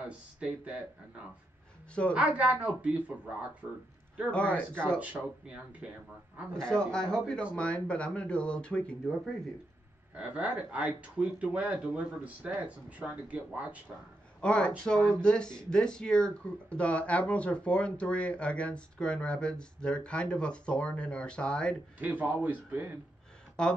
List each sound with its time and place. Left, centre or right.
0.4 s speech: centre
2.1 s speech: centre
4.3 s speech: centre
4.9 s a man's voice: centre
6.6 s speech: centre
10.1 s speech: centre
14.4 s speech: centre
21.9 s a man's voice: right
23.6 s speech: centre